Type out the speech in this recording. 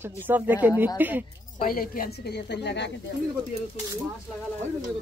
सब देखे नी। पहले प्रियांशु के जे तनी लगा के।